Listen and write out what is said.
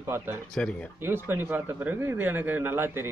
பார்த்தேன். சரிங்க. யூஸ் பண்ணி பார்த்த பிறகு இது எனக்கு நல்லா தெரியுது.